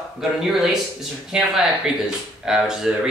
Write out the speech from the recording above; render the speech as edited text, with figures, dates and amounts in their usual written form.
We've got a new release. This is Campfire Creepers, which is a